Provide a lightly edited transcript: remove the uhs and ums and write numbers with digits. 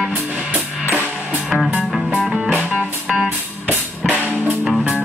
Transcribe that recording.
(no speech)